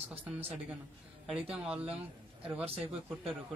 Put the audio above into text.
వస్తానని అడిగాను. అడిగితే వాళ్ళేమో రివర్స్ అయిపోయి కొట్టారు.